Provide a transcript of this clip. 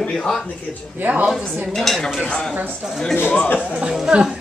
Be hot in the kitchen. Yeah, all at the same time. Coming in hot. Pressed up.